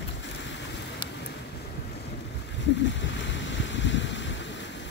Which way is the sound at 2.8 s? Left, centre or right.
Left.